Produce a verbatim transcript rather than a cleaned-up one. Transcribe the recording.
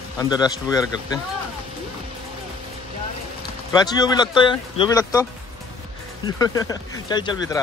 अंदर रेस्ट वगैरह करते हैं। प्राची यो भी लगता है, यो भी लगता। चल चल भीतर।